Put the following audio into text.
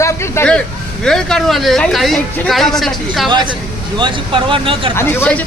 वेळ वेळ काढून आले, काही काही शैक्षणिक कामासाठी. जीवाची पर्वा न करता. आणि जीवाची.